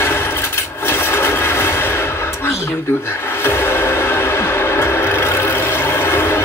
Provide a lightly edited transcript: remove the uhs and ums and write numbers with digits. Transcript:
Why would we do that?